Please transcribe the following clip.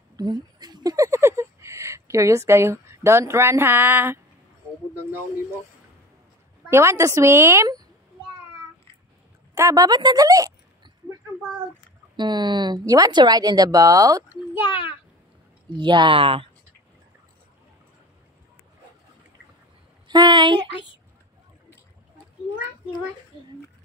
Curious kayo. Don't run, ha? Umod ng naong nimo. You want to swim? Yeah. Kababat na dali. Not a boat. You want to ride in the boat? Yeah. Yeah. Hi.